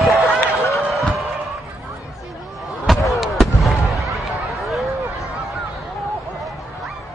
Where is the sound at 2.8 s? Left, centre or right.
Centre.